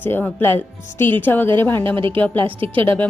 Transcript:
स्टीलच्या वगैरे भांड्यामध्ये किंवा प्लास्टिकच्या डब्यामध्ये.